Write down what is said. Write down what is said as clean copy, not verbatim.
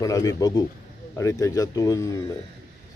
पण आम्ही बघू आणि त्याच्यातून.